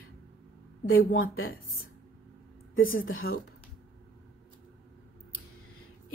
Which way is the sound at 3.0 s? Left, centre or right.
Left.